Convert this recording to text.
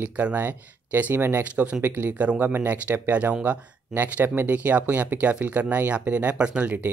Click करना है। जैसे ही मैं नेक्स्ट के ऑप्शन पे क्लिक करूँगा मैं नेक्स्ट स्टेप पे आ जाऊँगा। नेक्स्ट स्टेप में देखिए आपको यहाँ पे क्या फिल करना है, यहाँ पे देना है पर्सनल डिटेल।